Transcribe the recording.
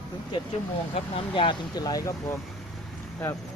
ถึง7 ชั่วโมงครับน้ำยาถึงจะไหลครับผม ครับ